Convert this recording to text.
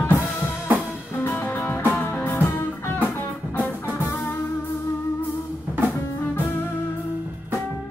(no speech)